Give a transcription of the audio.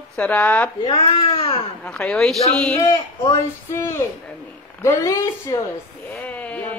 Sarap. Yeah. Okay, oishi. Lami, oishi. Delicious. Yay.